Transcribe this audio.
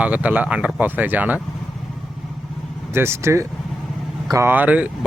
ഭാഗത്തുള്ള under പാസേജാണ്. Just car,